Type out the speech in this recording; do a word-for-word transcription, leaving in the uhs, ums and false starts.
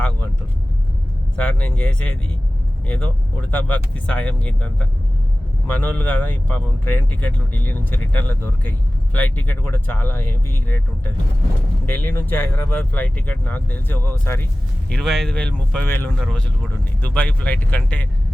ఆగు అంటారు. సార్, నేను చేసేది ఏదో ఉడతా భక్తి సాయం గింతంత. మనోళ్ళు కదా ఈ పాపం. ట్రైన్ టికెట్లు ఢిల్లీ నుంచి రిటర్న్లో దొరికాయి. ఫ్లైట్ టికెట్ కూడా చాలా హెవీ రేట్ ఉంటుంది. ఢిల్లీ నుంచి హైదరాబాద్ ఫ్లైట్ టికెట్ నాకు తెలిసి ఒక్కొక్కసారి ఇరవై ఐదు వేలు, ముప్పై వేలు ఉన్న రోజులు కూడా ఉన్నాయి. దుబాయ్ ఫ్లైట్ కంటే.